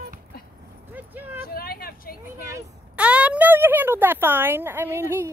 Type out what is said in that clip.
Good job. Should I have shake the can? No, you handled that fine. I mean, he.